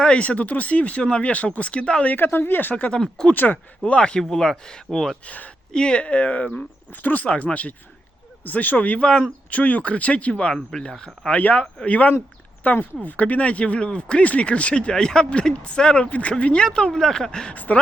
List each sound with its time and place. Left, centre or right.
0.0 s speech: left
2.1 s speech: left
3.0 s speech: centre
3.3 s speech: left
3.8 s speech: centre
5.2 s speech: left
9.0 s speech: centre
9.5 s speech: left
11.3 s speech: left
17.5 s speech: left